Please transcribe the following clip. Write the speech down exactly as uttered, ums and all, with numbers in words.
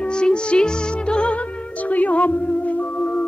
Sin sidste triumf.